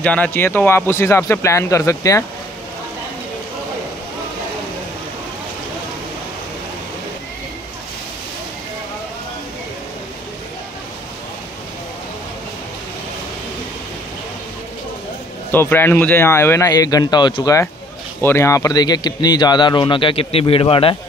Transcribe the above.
जाना चाहिए, तो आप उस हिसाब से प्लान कर सकते हैं। तो फ्रेंड्स मुझे यहाँ आए हुए ना 1 घंटा हो चुका है और यहाँ पर देखिए कितनी ज़्यादा रौनक है, कितनी भीड़ भाड़ है।